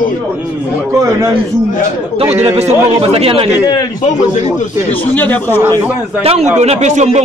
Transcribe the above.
Sikoyo na nzungu. Ntango Dona apesi yo mbongo, bazalaki ya nani? Ntango Dona apesi yo mbongo.